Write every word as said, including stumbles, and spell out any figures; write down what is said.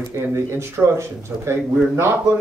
in the instructions, okay? We're not gonna